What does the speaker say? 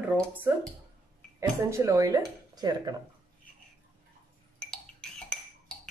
Drops essential oil ചേർക്കണം.